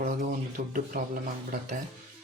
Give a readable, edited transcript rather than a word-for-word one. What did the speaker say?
ಒಂದು ದೊಡ್ಡ ಪ್ರಾಬ್ಲಮ್ ಆಗಿಬಿಡತ್ತೆ.